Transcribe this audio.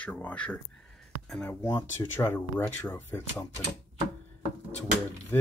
Washer, and I want to try to retrofit something to where